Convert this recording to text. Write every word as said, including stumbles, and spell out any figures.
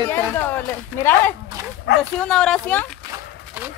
Mira, decía una oración.